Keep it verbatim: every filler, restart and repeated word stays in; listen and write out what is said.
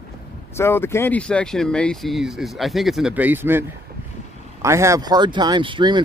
So the candy section in Macy's is, I think it's in the basement. I have hard time streaming.